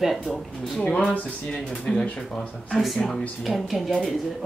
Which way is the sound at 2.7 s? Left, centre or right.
Centre.